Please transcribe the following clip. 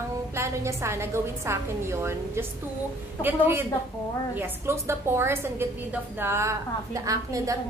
Ang plano niya sana gawin sa akin yon just to get rid close the pores. Yes, close the pores and get rid of the acne that